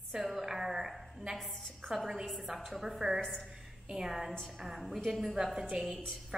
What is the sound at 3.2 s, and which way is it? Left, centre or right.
Speech, centre.